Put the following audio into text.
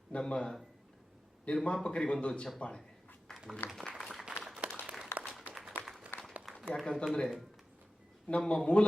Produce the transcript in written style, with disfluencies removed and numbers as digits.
ನಮ್ಮ ನಿರ್ಮಾಪಕರಿಗೊಂದು ಚಪ್ಪಾಳೆ. ಯಾಕಂತಂದರೆ ನಮ್ಮ ಮೂಲ.